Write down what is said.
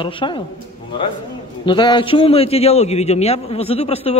Нарушаю? Ну, наразі ні. Ну так а к чему мы эти диалоги ведем? Я задаю простой